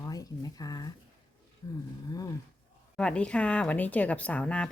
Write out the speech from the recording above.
เห็นไหมคะ สวัสดีค่ะ วันนี้เจอกับสาวนา